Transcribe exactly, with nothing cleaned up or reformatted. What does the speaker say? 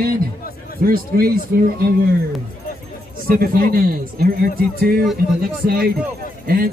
First race for our semifinals, R R T two on the left side and